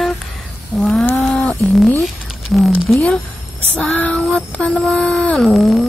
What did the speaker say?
Wow, ini mobil pesawat teman-teman.